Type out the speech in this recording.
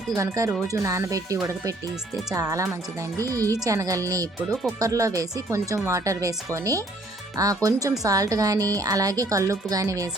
కనుక రోజు నానబెట్టి ఉడకపెట్టి ఇస్తే చాలా మంచిదండి. ఈ శనగల్ని ఇప్పుడు కుక్కర్లో వేసి కొంచెం వాటర్ వేసుకొని కొంచెం సాల్ట్ కానీ అలాగే కల్లుప్పు కానీ వేసుకొని.